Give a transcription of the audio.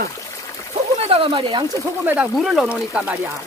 소금에다가 말이야. 양치 소금에다가 물을 넣어놓으니까 말이야.